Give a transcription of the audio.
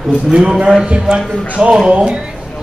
With new American record total.